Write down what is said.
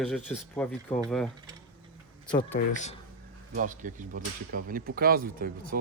Rzeczy spławikowe. Co to jest? Blaszki jakieś bardzo ciekawe. Nie pokazuj tego, co?